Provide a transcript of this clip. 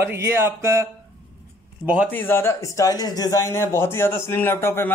और ये आपका बहुत ही ज़्यादा स्टाइलिश डिज़ाइन है, बहुत ही ज़्यादा स्लिम लैपटॉप है। मैं